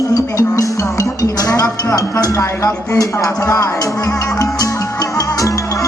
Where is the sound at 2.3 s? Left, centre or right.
Left.